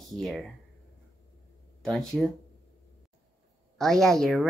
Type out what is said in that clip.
Here. Don't you? Oh yeah, you're